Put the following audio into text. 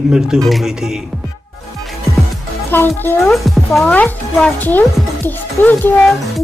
मृत्यु हो गई थी। Thank you for watching this video.